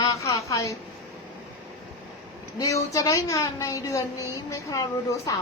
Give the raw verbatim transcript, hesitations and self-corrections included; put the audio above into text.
มาค่ะใคร ดิวจะได้งานในเดือนนี้ไหมคะดูดูสาว